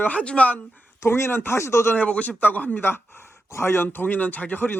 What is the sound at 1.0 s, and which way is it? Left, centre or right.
Speech, left.